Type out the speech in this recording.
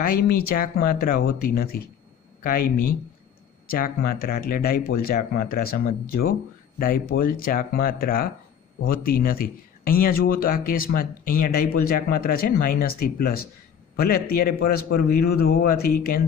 કાયમી ચાક માત્રા હોતી નથી. કાયમી ચાક માત્રા એટલે ડાયપોલ ચાક માત્રા સમજજો, ડાયપોલ ચાક માત્રા હોતી નથી. અહીંયા જુઓ તો આ કેસમાં અહીંયા ડાયપોલ ચાક માત્રા છે ને માઇનસથી પ્લસ, ભલે અત્યારે પરસ્પર વિરુદ્ધ હોવાથી.